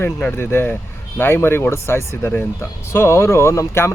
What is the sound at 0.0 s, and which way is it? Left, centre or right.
Speech, centre.